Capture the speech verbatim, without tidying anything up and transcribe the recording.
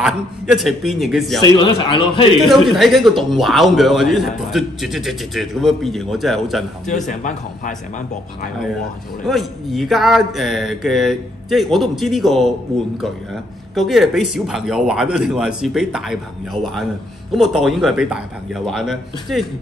一齊變形嘅時候，四個人一齊嗌咯，嘿！真係好似睇緊個動畫咁樣啊！一齊咁樣變形，我真係好震撼。即係成班狂派，成班博派，係啊哇！好咁啊，而家誒嘅即係我都唔知呢個玩具啊，究竟係俾小朋友玩啊，定還是俾大朋友玩啊？咁我當應該係俾大朋友玩咧，即係。